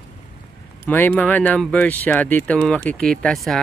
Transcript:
May mga number siya dito mo makikita sa